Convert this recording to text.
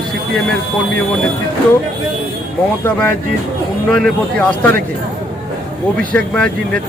সিপিএমের কর্মী এবং নেতৃত্ব মমতা ব্যানার্জির উন্নয়নের প্রতি আস্থা রেখে অভিষেক ব্যানার্জির।